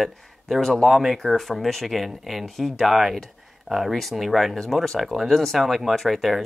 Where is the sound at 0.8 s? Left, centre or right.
Centre.